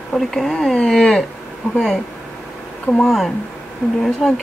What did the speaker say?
¿Por qué? Ok, come on.